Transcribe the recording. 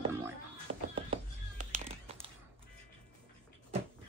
More.